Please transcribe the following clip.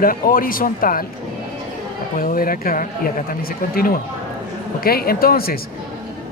Horizontal, la puedo ver acá y acá también se continúa. ¿Ok? Entonces,